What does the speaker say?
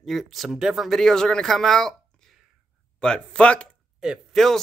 Some different videos are going to come out. But fuck, it feels